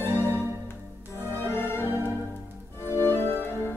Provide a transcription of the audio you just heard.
(no speech)